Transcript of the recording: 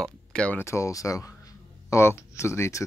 Not going at all, so oh well, doesn't need to.